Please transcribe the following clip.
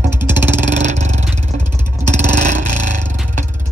(no speech)